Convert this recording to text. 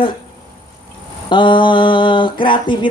Kreativitas.